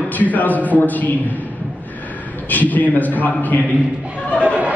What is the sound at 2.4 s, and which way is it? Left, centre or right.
A man's voice, left.